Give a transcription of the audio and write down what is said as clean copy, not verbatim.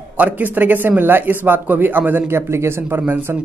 और किस तरीके से मिल रहा है इस बात को भी अमेजन के एप्लीकेशन पर मेंशन।